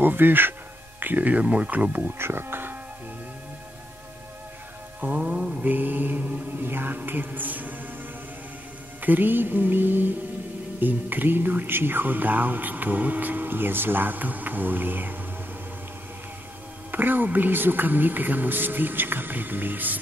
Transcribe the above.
Veš, kje je moj klobuček? O, vem, Jakec. 3 dni in 3 noči hoda od tod je Zlato polje. Prav blizu kamnitega mostička pred mestom.